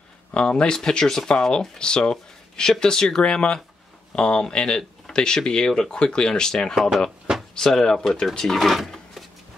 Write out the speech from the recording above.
Nice pictures to follow. So ship this to your grandma, and they should be able to quickly understand how to set it up with their TV.